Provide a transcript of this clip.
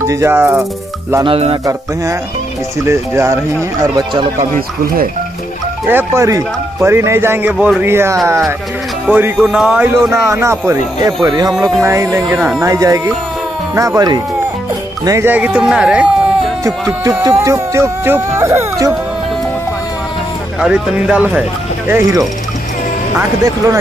जीजा लाना लेना करते हैं, इसीलिए जा रहे हैं। और बच्चा लोग का भी स्कूल है। ए परी, परी नहीं जाएंगे बोल रही है। परी को ना लो ना, ना परी, ए परी हम लोग नहीं लेंगे ना, नहीं जाएगी ना परी, नहीं जाएगी तुम ना रे। चुप चुप चुप चुप चुप चुप चुप चुप। अरे तो नींदाल है। ए हीरो आंख देख लो ना।